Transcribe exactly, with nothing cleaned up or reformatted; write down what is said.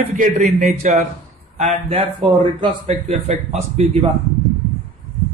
Clarificatory in nature and therefore retrospective effect must be given.